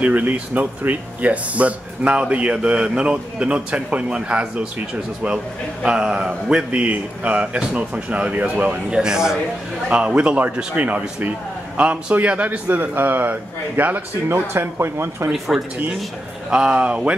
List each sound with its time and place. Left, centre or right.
0.0 s speech: right
8.9 s speech: centre; by 14.4 s right
14.5 s speech: right
15.3 s speech: centre
16.4 s speech: centre